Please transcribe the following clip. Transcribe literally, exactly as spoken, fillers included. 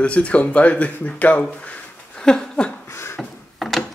We zitten gewoon buiten in de kou.